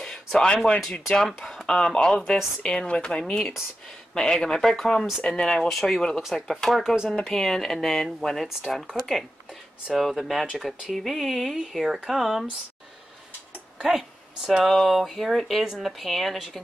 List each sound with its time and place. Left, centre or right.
0.0 s a sound: centre
1.1 s speech: centre
5.6 s speech: centre
9.9 s speech: centre
13.7 s a sound: centre
14.6 s speech: centre
15.6 s speech: centre
16.0 s speech: centre